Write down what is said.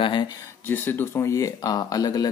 है, जिससे दोस्तों ये अलग अलग।